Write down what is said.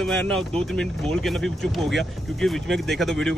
मैं ना 2-3 मिनट बोल के ना फिर चुप हो गया, क्योंकि बीच में देखा तो वीडियो।